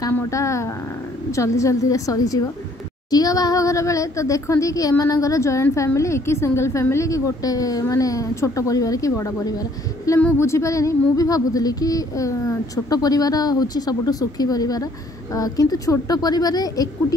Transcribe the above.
କାମଟା ଜଲ୍ଦି ଜଲ୍ଦିରେ ସରିଯିବ। ଝିଅ ବାହାଘର ବେଳେ ତ ଦେଖନ୍ତି କି ଏମାନଙ୍କର ଜଏଣ୍ଟ ଫ୍ୟାମିଲି କି ସିଙ୍ଗଲ୍ ଫ୍ୟାମିଲି କି ଗୋଟେ ମାନେ ଛୋଟ ପରିବାର କି ବଡ଼ ପରିବାର। ହେଲେ ମୁଁ ବୁଝିପାରେନି। ମୁଁ ବି ଭାବୁଥିଲି କି ଛୋଟ ପରିବାର ହେଉଛି ସବୁଠୁ ସୁଖୀ ପରିବାର, କିନ୍ତୁ ଛୋଟ ପରିବାରରେ ଏକୁଟିଆ।